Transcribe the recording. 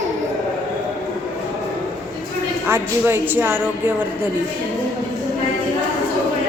आजीबाईची आरोग्यवर्धिनी.